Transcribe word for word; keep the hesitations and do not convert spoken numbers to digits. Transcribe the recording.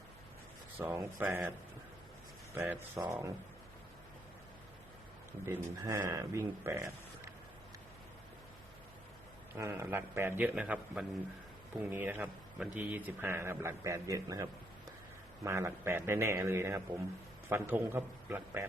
สองแปด แปดสอง เด่นห้าวิ่งแปด อ่าหลักแปดเยอะนะครับ วันพรุ่งนี้นะครับ วันที่ยี่สิบห้านะครับ หลักแปดเยอะนะครับ มาหลักแปดแน่ๆเลยนะครับ ผมฟันธงครับหลักแปด